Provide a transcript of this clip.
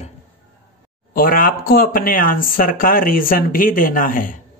और आपको अपने आंसर का रीजन भी देना है।